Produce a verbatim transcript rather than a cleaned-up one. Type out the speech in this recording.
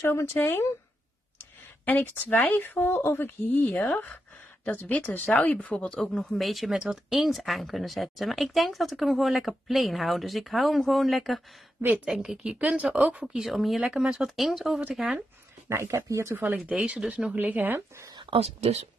Zometeen. En ik twijfel of ik hier dat witte zou je bijvoorbeeld ook nog een beetje met wat inkt aan kunnen zetten. Maar ik denk dat ik hem gewoon lekker plain hou. Dus ik hou hem gewoon lekker wit, denk ik. Je kunt er ook voor kiezen om hier lekker met wat inkt over te gaan. Nou, ik heb hier toevallig deze dus nog liggen. Hè. Als ik dus